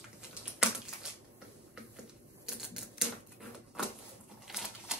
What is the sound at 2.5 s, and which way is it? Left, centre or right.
Typewriter, centre.